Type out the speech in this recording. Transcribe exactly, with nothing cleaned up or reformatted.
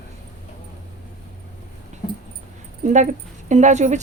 ఇందాక ఇందాక చూపించి.